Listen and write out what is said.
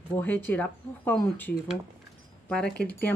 Vou retirar por qual motivo? Para que ele tenha